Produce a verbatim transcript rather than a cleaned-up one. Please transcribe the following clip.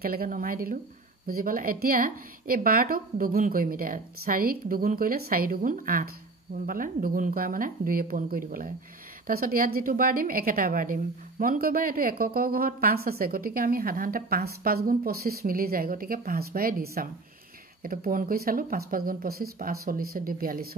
একেলগে নমাই দিলোঁ, বুজি পালা? এতিয়া এই বাৰটোক দুগুণ কৰিম। এতিয়া চাৰিক দুগুণ কৰিলে চাৰি দুগুণ আঠ, গম পালে? দুগুণ কৰা মানে দুয়ে পূৰণ কৰি দিব লাগে। তাৰপিছত ইয়াত যিটো বাৰ দিম, একেটা বাৰ দিম। মন কৰিবা, এইটো এককৰ ঘৰত পাঁচ আছে, গতিকে আমি সাধাৰণতে পাঁচ পাঁচ গুণ পঁচিছ মিলি যায়, গতিকে পাঁচ বাৰে দি চাম। এইটো পূৰণ কৰি চালোঁ, পাঁচ পাঁচ গুণ পঁচিছ, পাঁচ চল্লিছত দুই বিয়াল্লিছ।